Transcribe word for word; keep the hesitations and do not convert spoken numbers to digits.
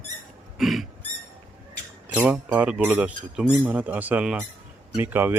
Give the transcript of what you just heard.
तेव्हा पार्थ बोलत असतो, तुम्ही म्हणत असाल ना मी काव्या.